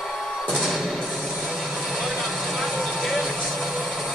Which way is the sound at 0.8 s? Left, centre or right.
Centre.